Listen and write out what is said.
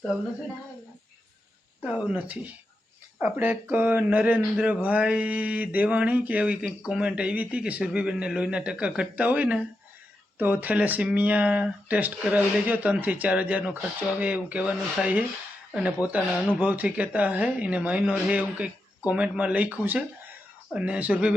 તાવ નથી? તાવ નથી. આપણે એક નરેન્દ્રભાઈ દેવાણી કે એવી કંઈક કોમેન્ટ આવી હતી કે સુરભીબેનને લોહીના ટકા ઘટતા હોય ને તો થેલેસીમિયા ટેસ્ટ કરાવી લેજો, 3થી 4 હજારનો ખર્ચો આવે એવું કહેવાનું થાય છે અને પોતાના અનુભવથી કહેતા હે, એને માઇનોર છે એવું કંઈક કોમેન્ટમાં લખ્યું છે. અને સુરભી.